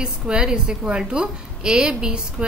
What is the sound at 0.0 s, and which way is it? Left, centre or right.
A woman's voice, centre.